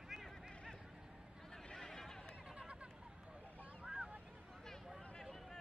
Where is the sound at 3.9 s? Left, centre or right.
Right.